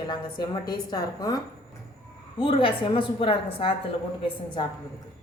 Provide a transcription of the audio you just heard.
செம்ம டேஸ்ட்டாக இருக்கும். ஊறுகாய் செம்ம சூப்பராக இருக்கும் சாதத்தில் போட்டு பிசைஞ்சு சாப்பிட்றதுக்கு.